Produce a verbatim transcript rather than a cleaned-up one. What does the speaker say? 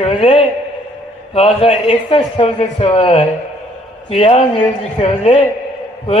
माझा एकच शब्द तुम्हाला आहे की या निवडणुकीमध्ये.